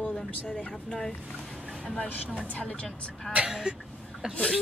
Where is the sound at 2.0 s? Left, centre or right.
Left.